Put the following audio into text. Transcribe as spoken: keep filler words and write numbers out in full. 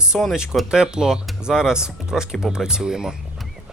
Сонечко, тепло. Зараз трошки попрацюємо.